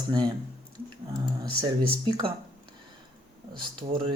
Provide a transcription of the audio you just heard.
Сервіс Pika створив.